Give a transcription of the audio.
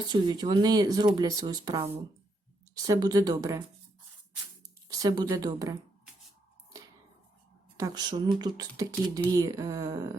Працюють, вони зроблять свою справу. Все буде добре. Все буде добре. Так що, ну, тут такі дві.